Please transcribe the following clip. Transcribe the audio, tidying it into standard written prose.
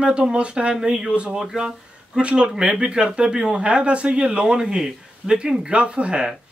में तो मस्ट है, नहीं यूज होगा, कुछ लोग में भी करते भी हो है वैसे ये लोन ही, लेकिन गफ है।